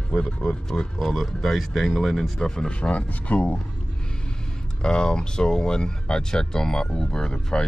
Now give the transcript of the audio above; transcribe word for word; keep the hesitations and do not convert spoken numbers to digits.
With, with, with all the dice dangling and stuff in the front. It's cool. Um, so when I checked on my Uber, the price.